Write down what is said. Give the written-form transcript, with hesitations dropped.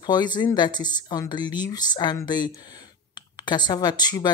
Poison that is on the leaves and the cassava tuber.